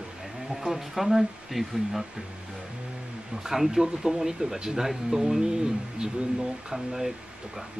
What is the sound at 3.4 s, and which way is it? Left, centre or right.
Speech, centre.